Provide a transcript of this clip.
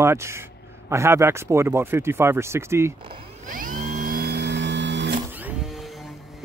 Much. I have expo at about 55 or 60.